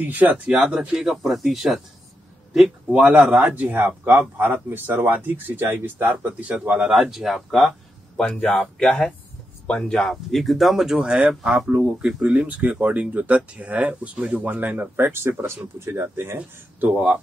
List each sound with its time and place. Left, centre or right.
0.0 s speech: right
7.0 s speech: centre
8.2 s speech: centre; by 16.3 s right
16.3 s speech: right